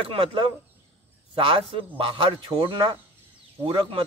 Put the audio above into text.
मतलब सांस बाहर छोड़ना, पूरक।